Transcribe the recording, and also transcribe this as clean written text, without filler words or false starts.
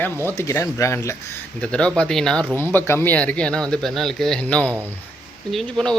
மோத்திக்கிறேன் பிராண்டில். இந்த தடவை பார்த்தீங்கன்னா ரொம்ப கம்மியாக இருக்குது. ஏன்னா வந்து பெருநாளுக்கு இன்னும் மிஞ்சி மிஞ்சி போனால்.